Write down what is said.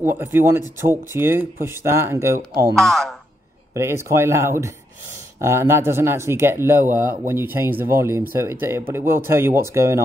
If you want it to talk to you, push that and go on. On. But it is quite loud. And that doesn't actually get lower when you change the volume. But it will tell you what's going on.